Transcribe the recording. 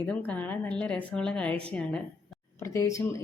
ഇതും കാണാൻ നല്ല രസമുള്ള കാഴ്ചയാണ്. പ്രത്യേകിച്ചും.